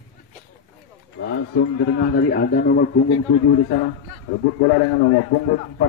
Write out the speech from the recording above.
Langsung ke tengah tadi ada nomor punggung 7 di sana. Rebut bola dengan nomor punggung 4.